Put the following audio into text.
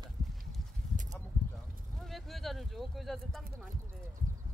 사무국장. 왜 그 여자를 줘? 그 여자들 땅도 많던데.